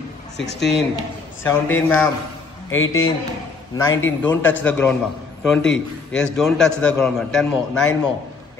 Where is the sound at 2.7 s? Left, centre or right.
Left.